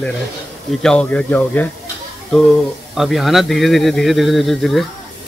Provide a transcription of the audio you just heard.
ले रहे हैं ये क्या हो गया, क्या हो गया। तो अब यहाँ ना धीरे धीरे धीरे धीरे धीरे धीरे।